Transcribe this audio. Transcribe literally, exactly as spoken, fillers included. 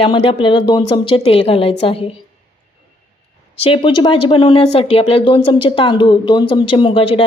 यामध्ये आपल्याला दोन चमचे तेल घालायचं आहे. शेपूची भाजी बनवण्यासाठी आपल्याला दोन चमचे तांदूळ, दोन चमचे मुगाची डाळ.